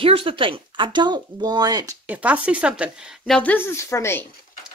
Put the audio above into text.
Here's the thing. I don't want, if I see something, now this is for me.